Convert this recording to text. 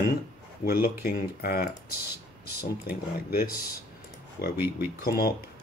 We're looking at something like this, where we come up.